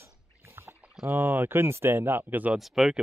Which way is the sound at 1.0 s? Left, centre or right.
Right.